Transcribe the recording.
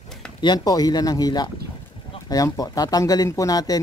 Yan po, hila ng hila. Ayan po, tatanggalin po natin.